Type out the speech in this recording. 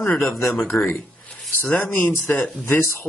of them agree. So that means that this whole